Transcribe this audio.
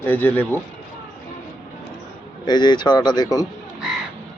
এই যে লেবু, এই যে এই ছড়াটা দেখুন।